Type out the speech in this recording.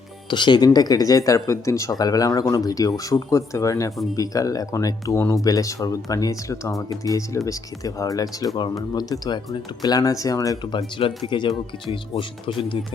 তো সেই দিনটা কেটে যায়। তারপর দিন সকালবেলা আমরা কোনো ভিডিও শ্যুট করতে পারিনি। এখন বিকাল, এখন একটু অনু বেলের শরবত বানিয়েছিল, তো আমাকে দিয়েছিল, বেশ খেতে ভালো লাগছিলো গরমের মধ্যে। তো এখন একটু প্ল্যান আছে আমরা একটু বাগজোলার দিকে যাব, কিছু ওষুধ ফষুধ নিতে।